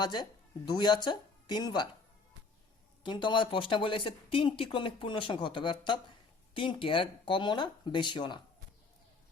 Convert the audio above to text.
মাঝে 2 আছে তিনবার। কিন্তু আমার প্রশ্ন বলেছে তিনটি ক্রমিক পূর্ণ সংখ্যা হতে হবে, অর্থাৎ তিনটি, আর কমও না বেশিও না।